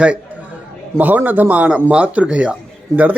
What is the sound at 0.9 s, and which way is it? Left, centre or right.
A man's voice, right.